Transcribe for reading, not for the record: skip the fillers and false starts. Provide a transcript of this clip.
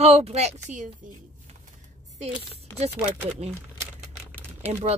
Whole black chia seeds. Sis, just work with me. And brother.